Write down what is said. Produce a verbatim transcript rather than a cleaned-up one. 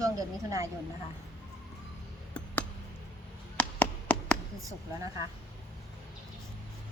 ช่วงเดือนมิถุนายนนะคะ คือสุกแล้วนะคะ